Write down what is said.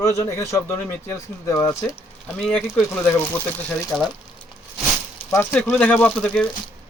প্রয়োজন, এখানে সব ধরনের মেটেরিয়ালস কিন্তু দেওয়া আছে। আমি এক এক করে খুলে দেখাবো প্রত্যেকটা শাড়ি কালার। ফার্স্টে খুলে দেখাবো আপনাদেরকে।